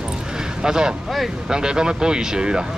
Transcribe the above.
阿叔，人家讲欲鲑鱼鳕鱼啦。